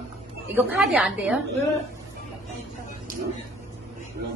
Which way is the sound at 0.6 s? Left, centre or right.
Centre.